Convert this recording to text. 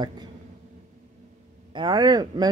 And I didn't